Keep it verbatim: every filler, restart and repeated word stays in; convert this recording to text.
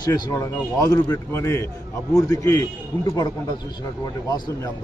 చేసిన వాళ్ళం కానీ వాదులు పెట్టుకొని అభివృద్ధికి కుంటు పడకుండా చూసినటువంటి వాస్తవం మీ అందరికీ.